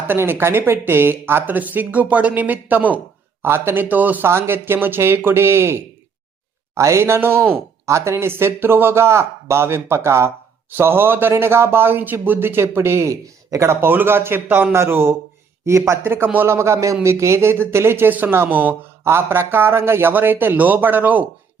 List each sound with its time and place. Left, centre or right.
0.1 s speech: right
3.4 s speech: right
3.8 s speech: right
4.3 s speech: right
7.9 s speech: right
13.7 s speech: right